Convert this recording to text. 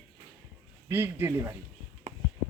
Big delivery.